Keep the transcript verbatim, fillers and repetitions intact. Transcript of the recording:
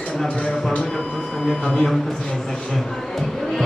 करना पड़ेगा। प्रभु जब खुश होंगे तभी हम खुश रह सकते हैं।